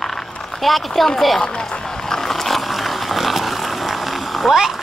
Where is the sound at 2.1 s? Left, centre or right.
Centre.